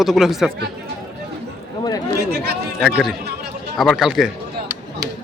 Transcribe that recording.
কতগুলো হয়েছে আজকে? এক গাড়ি। আবার কালকে?